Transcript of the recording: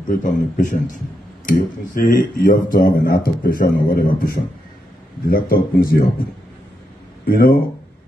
Operate on the patient. You can say you have to have an heart operation or whatever operation. The doctor opens you up. You know,